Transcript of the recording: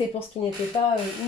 Et pour ce qui n'était pas